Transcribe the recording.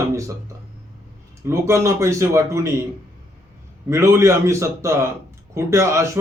आम्ही सत्ता. लोकांना पैसे वाटूनी मिळवली आम्ही सत्ता. खोट्या.